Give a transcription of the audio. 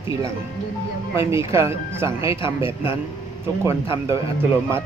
ทีหลัง ไม่มีใครสั่งให้ทำแบบนั้น ทุกคนทำโดยอัตโนมัติ